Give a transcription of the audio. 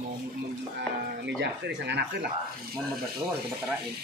Mau mijahkeun, bisa nganakeun lah, mau bertelur atau berterain.